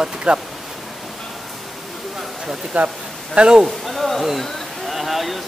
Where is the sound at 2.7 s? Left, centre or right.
Right.